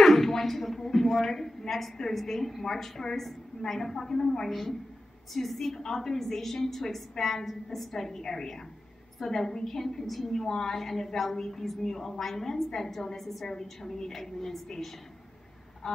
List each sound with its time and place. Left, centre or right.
0.0 s a sound: centre
1.0 s a woman's voice: centre
5.3 s a woman's voice: centre
10.3 s a woman's voice: centre
15.8 s goose: centre